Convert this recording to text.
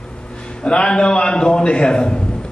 And I know I'm going to heaven.